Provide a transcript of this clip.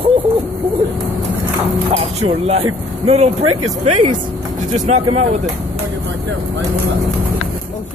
Popped your life. No, don't break his face. You just knock him out with it.